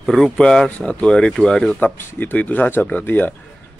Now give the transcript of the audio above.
Berubah satu hari dua hari tetap itu-itu saja, berarti ya.